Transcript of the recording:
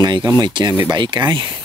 Này có 17 cái.